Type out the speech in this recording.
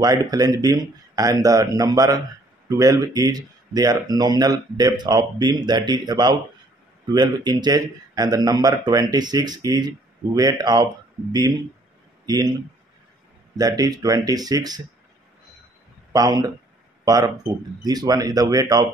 Wide flange beam, and the number 12 is their nominal depth of beam, that is about 12 inches, and the number 26 is weight of beam in, that is 26 pound per foot. This one is the weight of